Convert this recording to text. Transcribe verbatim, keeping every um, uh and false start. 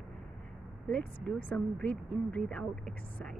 Let's do some breathe in, breathe out exercise.